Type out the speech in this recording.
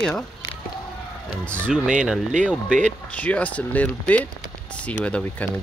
And zoom in a little bit, just a little bit. See whether we can